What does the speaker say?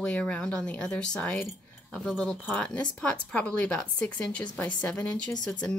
Way around on the other side of the little pot. And this pot's probably about 6 inches by 7 inches, so it's a